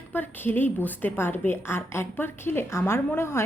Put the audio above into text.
একবার খেলেই বুঝতে পারবে, আর একবার খেলে আমার মনে হয়।